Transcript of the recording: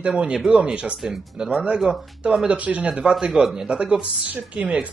Temu nie było mniejsza z tym normalnego, to mamy do przejrzenia 2 tygodnie, dlatego w szybkim.